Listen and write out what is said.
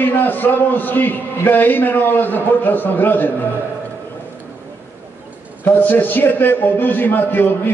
Slavonskih ga je imenovala za počasnog građanina. Kad se sjete oduzimati od